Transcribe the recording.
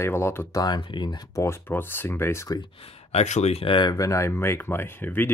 Save a lot of time in post-processing basically. Actually, when I make my